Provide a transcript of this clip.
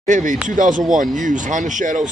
We have a 2001 used Honda Shadow.